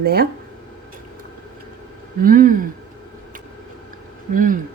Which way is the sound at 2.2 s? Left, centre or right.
Right.